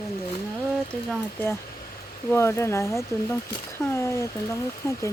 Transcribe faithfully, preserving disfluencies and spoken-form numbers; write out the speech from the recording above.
Nó tôi rằng là vô đây là hết tuần đông chỉ khai tuần đông khai.